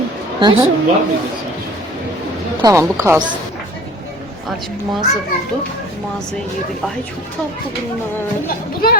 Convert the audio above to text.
Hı. Var mıydı? Tamam, bu kalsın. Ay, bu mağaza bulduk. Bu mağazaya girdik. Ay, çok tatlı bunlar. Bunlar.